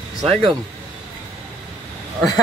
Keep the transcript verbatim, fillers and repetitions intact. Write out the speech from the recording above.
Assalamualaikum.